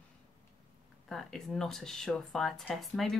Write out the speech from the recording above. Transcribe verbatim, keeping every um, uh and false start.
That is not a surefire test. Maybe